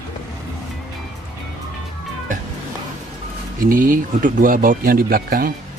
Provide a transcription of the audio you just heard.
Ini untuk dua baut yang di belakang.